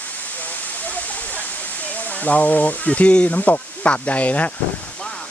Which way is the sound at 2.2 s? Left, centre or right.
Left.